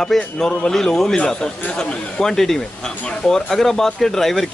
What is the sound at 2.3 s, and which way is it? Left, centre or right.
A man's voice, centre.